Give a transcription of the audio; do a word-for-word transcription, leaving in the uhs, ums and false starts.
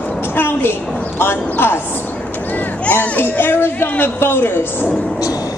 Counting on us and the Arizona voters.